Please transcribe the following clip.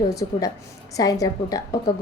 రోజు కూడా సాయంత్రం పూట ఒక.